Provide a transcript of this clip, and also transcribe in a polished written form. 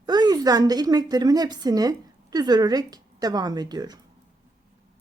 Ön yüzden de ilmeklerimin hepsini düz örerek devam ediyorum.